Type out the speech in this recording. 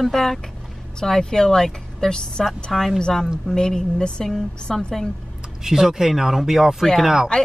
Back, so I feel like there's times I'm maybe missing something. She's okay now. Don't be all freaking out.